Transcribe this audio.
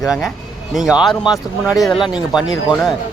நீங்கள் 6 மாதத்துக்கு முன்னாடி இதெல்லாம் நீங்கள் பண்ணியிருக்கணும்.